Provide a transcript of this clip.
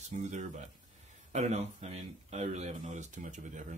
Smoother, but I don't know. I mean, I really haven't noticed too much of a difference.